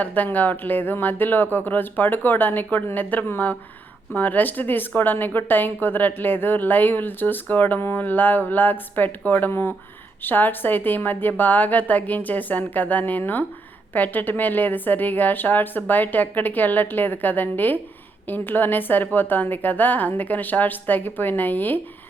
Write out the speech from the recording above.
అర్థం కావట్లేదు. మధ్యలో ఒక్కొక్క రోజు పడుకోవడానికి కూడా నిద్ర రెస్ట్ తీసుకోవడానికి కూడా టైం కుదరట్లేదు. లైవ్లు చూసుకోవడము, వ్లాగ్స్ పెట్టుకోవడము, షార్ట్స్ అయితే ఈ మధ్య బాగా తగ్గించేశాను కదా నేను, పెట్టడమే లేదు సరిగా. షార్ట్స్ బయట ఎక్కడికి వెళ్ళట్లేదు కదండి, ఇంట్లోనే సరిపోతుంది కదా, అందుకని షార్ట్స్ తగ్గిపోయినాయి.